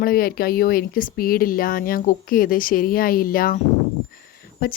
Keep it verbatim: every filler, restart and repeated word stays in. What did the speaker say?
നമ്മൾ വിചാരിക്കും, അയ്യോ എനിക്ക് സ്പീഡില്ല, ഞാൻ കുക്ക് ചെയ്ത് ശരിയായില്ല. അപ്പം.